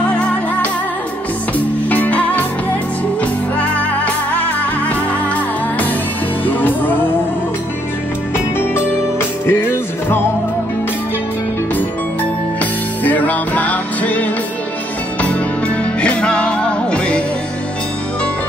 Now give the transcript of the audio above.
Our lives out there to find. The road is long. There are mountains in our way.